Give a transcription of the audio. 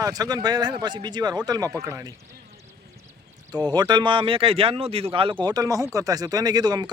છગનભાઈ રહે ને પછી બીજી વાર હોટલમાં પકડાણી. તો હોટલમાં મેં કાંઈ ધ્યાન ન દીધું કે આ લોકો હોટલમાં શું કરતા છે. તો એને કીધું કે.